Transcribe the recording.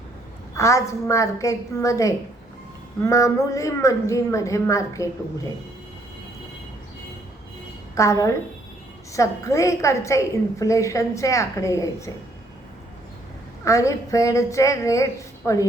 आज मार्केटमध्ये मामूली मंदीमध्ये मार्केट उघडेल, कारण सगळीकडचे इन्फ्लेशनचे आकडे यायचे आणि फेडचे रेट्स पण.